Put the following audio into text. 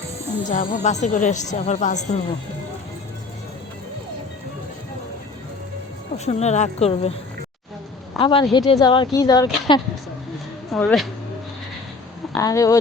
যাবো, বাসে করে এসছি, আবার বাস ধরবো। ও শুনলে রাগ করবে, আবার হেঁটে যাওয়ার কি দরকার বলবে। আরে ও।